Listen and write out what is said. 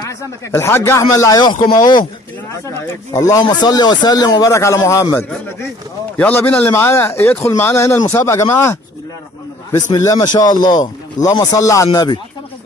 الحاج أحمد اللي هيحكم اهو. اللهم صل وسلم وبارك على محمد. يلا بينا اللي معانا يدخل معانا هنا المسابقة يا جماعة. بسم الله ما شاء الله، اللهم صل على النبي.